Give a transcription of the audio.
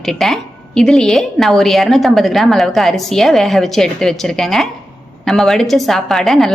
விட்டுட்டேன். இதுலேயே நான் ஒரு 250 கிராம் அளவுக்கு அரிசியை வேக வச்சு எடுத்து வச்சுருக்கேங்க. நம்ம வடித்த சாப்பாடை நல்லா